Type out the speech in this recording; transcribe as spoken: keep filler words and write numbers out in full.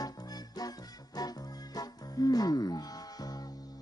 Hmm.